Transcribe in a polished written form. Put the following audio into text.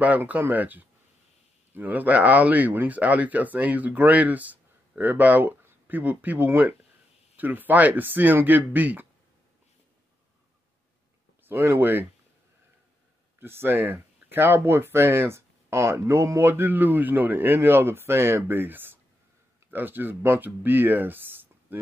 Gonna come at you. You know, that's like Ali. When Ali kept saying he's the greatest, everybody, people went to the fight to see him get beat. So anyway, just saying, Cowboy fans aren't no more delusional than any other fan base. That's just a bunch of BS.